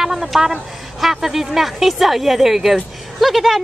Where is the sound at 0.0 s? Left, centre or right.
Centre.